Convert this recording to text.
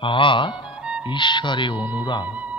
আর ঈশ্বরে অনুরাগ।